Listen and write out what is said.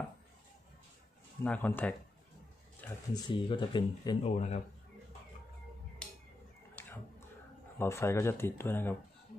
หน้า contact จาก NC ก็จะเป็น NO นะครับ หลอดไฟก็จะติดด้วยนะครับ